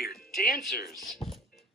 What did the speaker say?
Dancers.